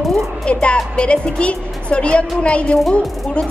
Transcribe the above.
Eta bereziki zoriondu nahi dugu.